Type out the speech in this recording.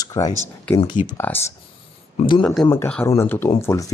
Christ can keep us. Doon lang tayo magkakaroon ng totoong fulfillment.